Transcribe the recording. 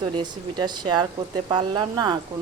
তো রেসিপিটা শেয়ার করতে পারলাম না।